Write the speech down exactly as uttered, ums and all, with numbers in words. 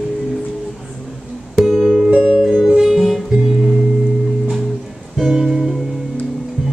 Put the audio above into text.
(no speech)